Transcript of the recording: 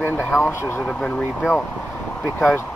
Into houses that have been rebuilt because